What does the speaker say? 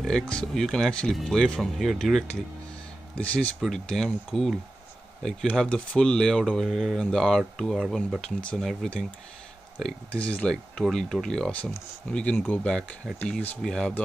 X, you can actually play from here directly. This is pretty damn cool. Like, you have the full layout over here and the R2, R1 buttons and everything. Like, this is like totally, totally awesome. We can go back at ease. We have the